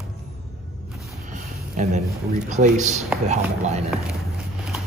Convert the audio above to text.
And then replace the helmet liner.